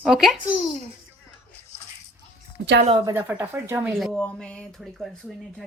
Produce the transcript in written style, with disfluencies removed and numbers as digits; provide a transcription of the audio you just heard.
Okay, ચાલો હવે બધા ફટાફટ જમી લો. અમે થોડીક વાર સુઈને.